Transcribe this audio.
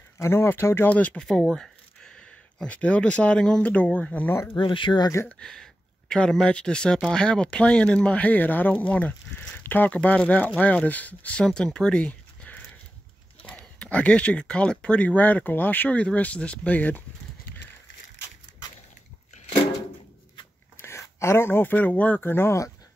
I know I've told y'all this before. I'm still deciding on the door. I'm not really sure I get try to match this up. I have a plan in my head. I don't want to talk about it out loud. It's something pretty, I guess you could call it pretty radical. I'll show you the rest of this bed. I don't know if it'll work or not.